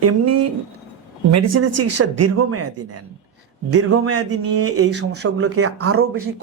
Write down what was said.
এমনি মেডিসিনের চিকিৎসা দীর্ঘমেয়াদী নেন, দীর্ঘমেয়াদী নিয়ে এই সমস্যাগুলোকে আরও বেশি।